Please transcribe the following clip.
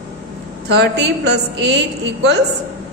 30 plus 8 equals